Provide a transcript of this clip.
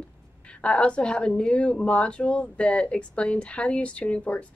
I also have a new module that explains how to use tuning forks.